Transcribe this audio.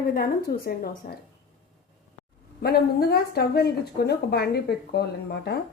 విధానం చూసేయండి ఒకసారి. మనం ముందుగా స్టవ్ వెలిగించుకొని ఒక బాండీ పెట్టుకోవాలన్నమాట.